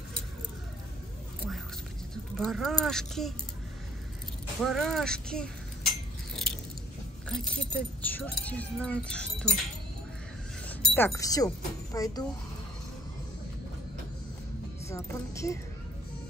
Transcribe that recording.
Ой, господи, тут барашки. Барашки. Какие-то черти знает что. Так, все, пойду. Запонки.